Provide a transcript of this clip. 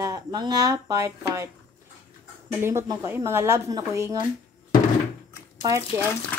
Mga part-part. Malimot man ko eh, mga labs na ko ingon. Part di ay.